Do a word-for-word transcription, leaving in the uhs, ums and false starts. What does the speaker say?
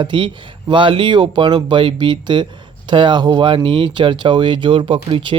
વાલીઓ પણ ભયભીત થયા હોવાની ચર્ચાઓએ જોર પકડ્યું છે.